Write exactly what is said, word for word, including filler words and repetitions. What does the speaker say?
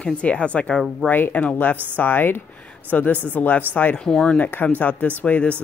Can see it has like a right and a left side. So this is the left side horn that comes out this way. This